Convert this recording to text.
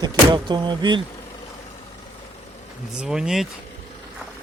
Такий автомобіль. Дзвоніть.